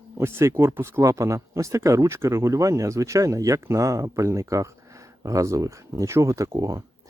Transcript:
Ось цей корпус клапана. Ось така ручка регулювання, звичайна, як на пальниках газових. Нічого такого.